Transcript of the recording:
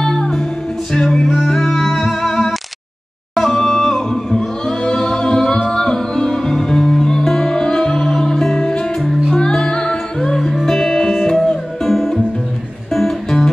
The tip of my